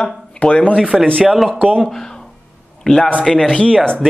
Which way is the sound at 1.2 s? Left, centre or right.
Centre.